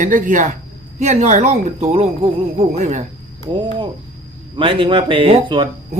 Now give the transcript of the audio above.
ห็นจักเทื่อ เทียนย้อยลงเป็นโตลงโค้งลงโค้งเลยแหม โอ้ หมายถึงว่าไปสวด